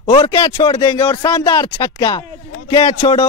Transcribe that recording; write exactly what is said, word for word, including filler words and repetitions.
और कैच छोड़ देंगे और शानदार छक्का, कैच छोड़ो।